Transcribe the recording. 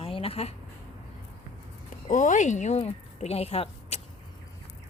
นะคะ โอ้ยยุงตัวใหญ่คัก